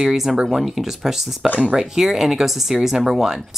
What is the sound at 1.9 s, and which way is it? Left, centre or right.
Speech, centre.